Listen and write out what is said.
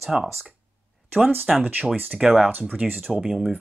task. To understand the choice to go out and produce a tourbillon movement